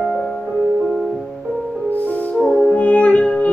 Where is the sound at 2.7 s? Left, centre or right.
Left.